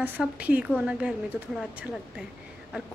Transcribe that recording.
सब ठीक हो ना घर में तो थोड़ा अच्छा लगता है। और।